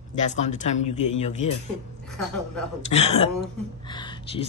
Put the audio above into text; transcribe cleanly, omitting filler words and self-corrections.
That's going to determine you getting your gift. I don't know. She's